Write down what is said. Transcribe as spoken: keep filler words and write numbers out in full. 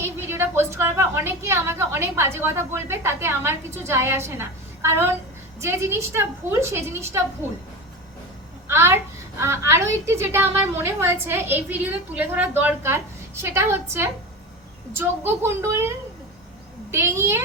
এই ভিডিওটা পোস্ট করার পর অনেকে আমাকে অনেক বাজে কথা বলবে, তাতে আমার কিছু যায় আসে না, কারণ যে জিনিসটা ভুল সে জিনিসটা ভুল। আর আরও একটি যেটা আমার মনে হয়েছে এই ভিডিওতে তুলে ধরা দরকার, সেটা হচ্ছে যজ্ঞকুণ্ডল ডিঙিয়ে।